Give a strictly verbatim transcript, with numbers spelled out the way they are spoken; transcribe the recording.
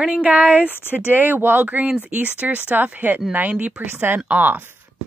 Morning, guys. Today, Walgreens Easter stuff hit ninety percent off.